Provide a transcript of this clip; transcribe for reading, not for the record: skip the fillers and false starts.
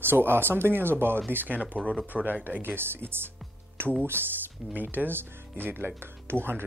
So something else about this kind of Porodo product, I guess it's 2 meters. Is it like 200